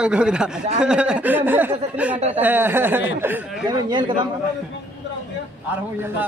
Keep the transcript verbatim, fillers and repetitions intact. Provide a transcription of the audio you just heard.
ᱟᱹᱜᱩ ᱠᱮᱫᱟ। ᱧᱮᱞ ᱠᱮᱫᱟᱢ।